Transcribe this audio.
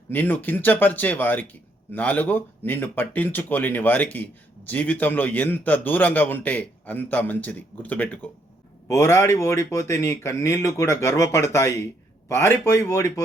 నిన్ను కించపరిచే వారికి. నాలుగు, నిన్ను పట్టించుకోలేని వారికి జీవితంలో ఎంత దూరంగా ఉంటే అంత మంచిది, గుర్తుపెట్టుకో. పోరాడి ఓడిపోతే నీ కన్నీళ్లు కూడా గర్వపడతాయి. పారిపోయి ఓడిపోతే.